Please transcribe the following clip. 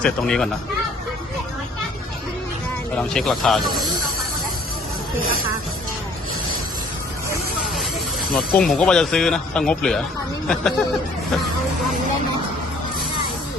เสร็จตรงนี้ก่อนนะ กำลังเช็คราคาอยู่ เช็คราคาก่อนได้ หนวดกุ้งผมก็ว่าจะซื้อนะถ้างบเหลือ ตอนนี้หนูมีเอาวันได้ไหม